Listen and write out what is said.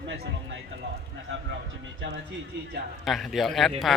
แม่สลองในตลอดนะครับ เราจะมีเจ้าหน้าที่ที่จะ อ่ะเดี๋ยวแอดพา